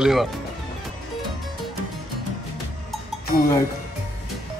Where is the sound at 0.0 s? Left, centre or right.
Centre.